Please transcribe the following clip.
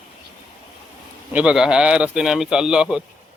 हे बघा, ह्या रस्त्याने आम्ही चाललो आहोत.